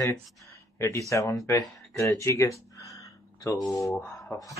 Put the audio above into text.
87 पे कराची के। तो।